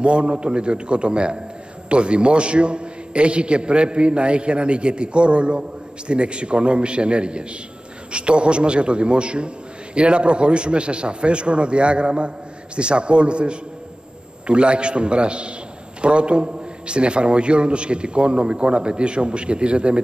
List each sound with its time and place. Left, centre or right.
0.0 s a man's voice: right